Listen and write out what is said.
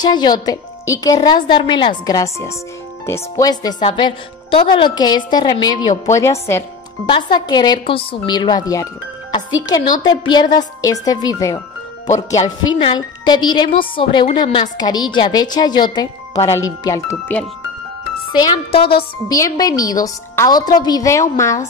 Chayote y querrás darme las gracias. Después de saber todo lo que este remedio puede hacer, vas a querer consumirlo a diario. Así que no te pierdas este video, porque al final te diremos sobre una mascarilla de chayote para limpiar tu piel. Sean todos bienvenidos a otro video más.